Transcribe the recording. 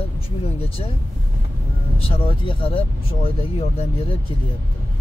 3 milliongacha sharoitiga qarab shu oilaga yordam berib kelyapti.